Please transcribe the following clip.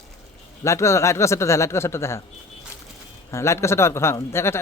Light কাছেরটা দেখা, light কাছেরটা দেখা। হ্যাঁ, লাইট কাছেরটা বার কর। হ্যাঁ।